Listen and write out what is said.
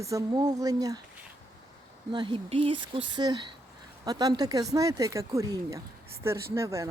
Замовлення на гібіскуси. А там таке, знаєте, яке коріння стержневе.